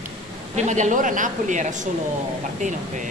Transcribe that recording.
Prima di allora Napoli era solo Partenope.